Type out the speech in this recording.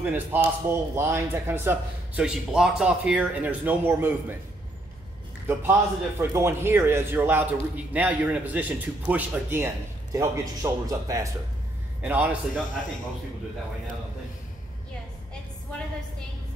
As possible, lines, that kind of stuff. So she blocks off here and there's no more movement. The positive for going here is you're allowed to, now you're in a position to push again to help get your shoulders up faster. And honestly, I think most people do it that way now, don't they? Yes, it's one of those things.